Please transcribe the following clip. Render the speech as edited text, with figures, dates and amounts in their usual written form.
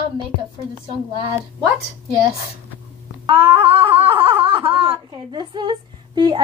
Makeup for this young lad. What? Yes. Okay, this is the